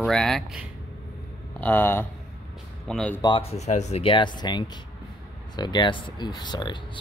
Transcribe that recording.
Rack. One of those boxes has the gas tank. So gas, oof, sorry.